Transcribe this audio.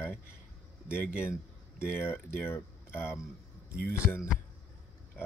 They're using.